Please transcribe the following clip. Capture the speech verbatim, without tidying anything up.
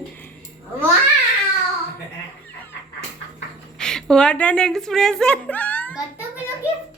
Wow! What an expression! কতগুলো gift.